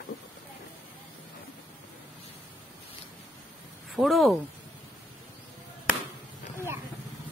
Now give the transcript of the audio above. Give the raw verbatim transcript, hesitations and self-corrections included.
फोड़ो।